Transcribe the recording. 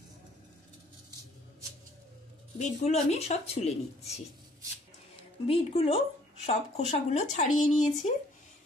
বিটগুলো আমি সব ছুলে নিচ্ছি। বিটগুলো সব খোসাগুলো ছাড়িয়ে নিয়েছি।